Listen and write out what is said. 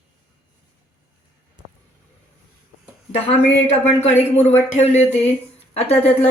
10 minute आपण कणिक मुरवत ठेवली होती. आता त्यातला